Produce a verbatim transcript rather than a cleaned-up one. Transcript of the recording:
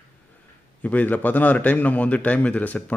இப்போ இதில் பதினாறு டைம் நம்ம வந்து டைம் இதில் செட்.